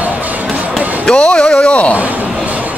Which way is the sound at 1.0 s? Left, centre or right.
Left.